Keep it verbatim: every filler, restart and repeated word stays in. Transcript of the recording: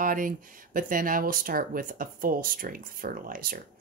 But then I will start with a full strength fertilizer.